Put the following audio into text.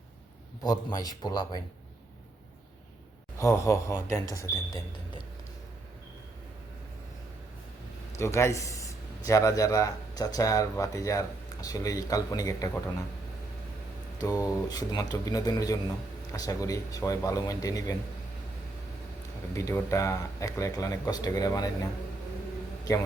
বদমাইশ পোলা পাইন। হ হ হ, দেন চাচা, দেন দেন দেন দেন। তো গাইস, যারা যারা চাচার বাতিজার আসলে কাল্পনিক একটা ঘটনা, তো শুধুমাত্র বিনোদনের জন্য, আশা করি সবাই ভালো মাইন্ডে নেবেন। আর ভিডিওটা একলা একলা অনেক কষ্ট করে বানাই না। কেমন?